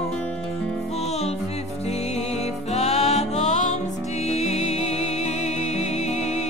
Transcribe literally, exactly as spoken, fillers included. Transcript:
Full fifty fathoms deep.